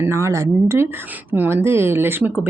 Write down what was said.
நாள் அன்று வந்து லட்சுமி.